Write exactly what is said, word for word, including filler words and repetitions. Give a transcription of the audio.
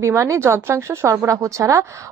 বিমানে যন্ত্রাংশ সরবরাহ ছাড়া।